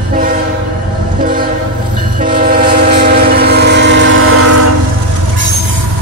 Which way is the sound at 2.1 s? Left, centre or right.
Centre.